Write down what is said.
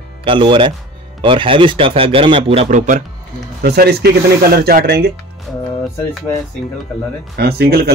का लोअर है और हैवी स्टफ है, गर्म है पूरा प्रॉपर। तो सर इसके कितने कलर चार्ट रहेंगे? सर इसमें सिंगल कलर है। हाँ, सिंगल।